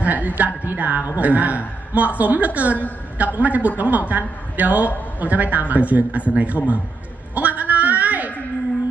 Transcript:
ราชธิดาของผมท่านเหมาะสมเหลือเกินกับองค์ราชบุตรของหม่อมฉันเดี๋ยวผมจะไปตามมา ไปเชิญอัศนัยเข้ามา องค์อัศนัย